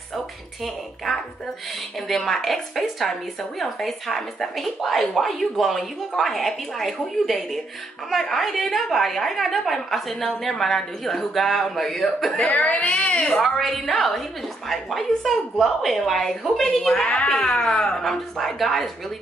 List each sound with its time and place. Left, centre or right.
2.0 s speech: centre
12.4 s speech: left
13.1 s speech: centre